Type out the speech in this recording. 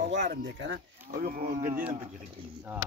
وارم دی کنه، او یو خو ګرځېدم پکې ښه کېږي.